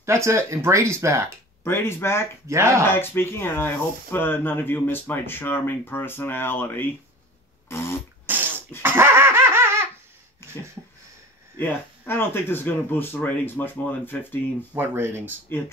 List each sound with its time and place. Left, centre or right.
0.0 s speech: right
1.6 s speech: left
2.4 s speech: right
2.9 s speech: left
7.6 s a sound: left
8.3 s a sound: right
8.8 s dog: right
10.5 s a sound: right
11.6 s speech: left
14.7 s speech: right